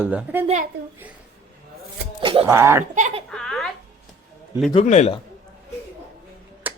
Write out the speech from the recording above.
લીધું કે નહીં લા?